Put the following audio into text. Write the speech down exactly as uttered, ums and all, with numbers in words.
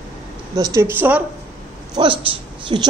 The steps are: first, switch